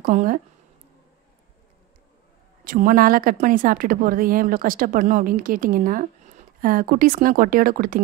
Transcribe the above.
சும்மா நாளாக கட் பண்ணி சாப்பிட்டுட்டு போகிறது ஏன் இவ்வளோ கஷ்டப்படணும் அப்படின்னு கேட்டிங்கன்னா, குட்டீஸ்க்கெலாம் கொட்டையோடு கொடுத்தீங்க.